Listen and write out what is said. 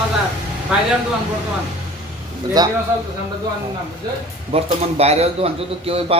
বাজার ভাইরাল দোকান বর্তমান। চলতেছে, আমরা দোকানের নাম বুঝছেন? বর্তমান ভাইরাল দোকান, যদি কেউ।